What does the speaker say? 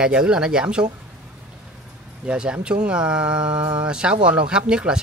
Giữ là nó giảm xuống. Giờ giảm xuống 6V luôn, thấp nhất là.